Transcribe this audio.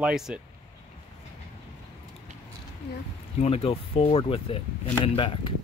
Slice it. Yeah. You want to go forward with it and then back.